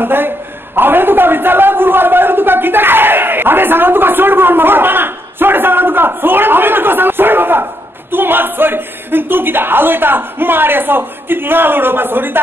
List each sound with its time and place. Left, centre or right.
0.0 s speech: right
0.7 s a sound: right
8.1 s speech: right